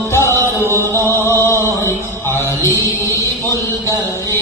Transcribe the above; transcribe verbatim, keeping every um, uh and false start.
কারো নয়, আলিমুল।